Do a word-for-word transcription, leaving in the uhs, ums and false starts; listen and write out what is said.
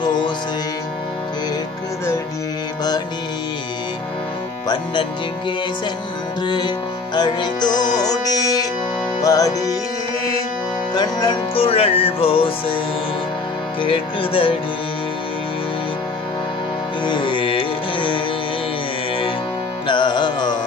ஓசை கேட்குதடி மணி. வண்ணன் எங்கே சென்று அழைத்தோடி வாடி, கண்ணன் குழல் ஓசை கேட்குதடி. நா.